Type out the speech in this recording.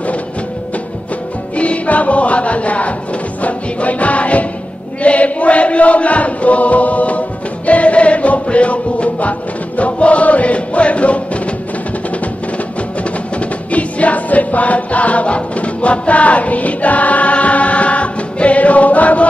Y vamos a darle a su antigua imagen de pueblo blanco. Debemos preocuparnos por el pueblo. Y si hace falta, vamos hasta gritar, pero vamos.